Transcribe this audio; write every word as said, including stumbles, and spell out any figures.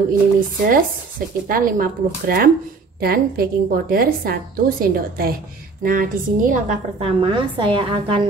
Ini mises sekitar lima puluh gram dan baking powder satu sendok teh. Nah, di sini langkah pertama saya akan